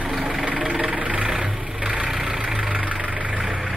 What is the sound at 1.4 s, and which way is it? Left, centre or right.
Vehicle, right.